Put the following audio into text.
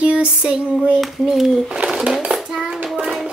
You sing with me next time.